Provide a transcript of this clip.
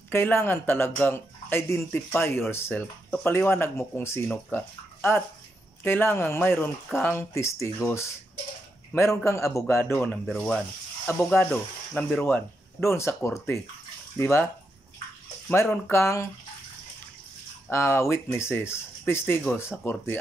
Kailangan talagang identify yourself. Papaliwanag mo kung sino ka. At kailangan mayroon kang testigos. Mayroon kang abogado, number one. Abogado, number one. Doon sa korte. Di ba? Mayroon kang witnesses, testigos sa korte.